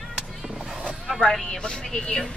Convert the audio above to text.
Alrighty, and what can I get you?